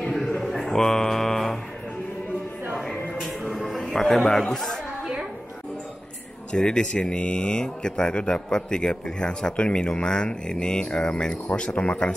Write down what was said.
Wah, tempatnya bagus. Jadi di sini kita itu dapat tiga pilihan, satu minuman, ini main course atau makan.